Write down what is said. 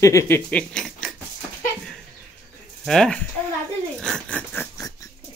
ହେଁ?